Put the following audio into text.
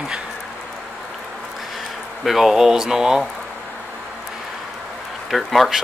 Big old holes in the wall. Dirt marks.